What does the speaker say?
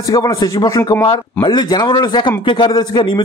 ఉన్న శశిభూషణ్ కుమార్ మళ్లీ జలవనరుల శాఖ ముఖ్య కార్యదర్శిగా.